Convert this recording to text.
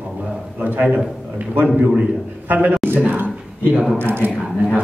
ของเราใช้แบบ double urea ท่านไม่ต้อง สนามที่เราทำการแข่งขันนะครับ